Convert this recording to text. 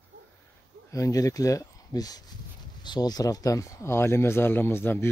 Öncelikle biz sol taraftan aile mezarlığımızdan, büyük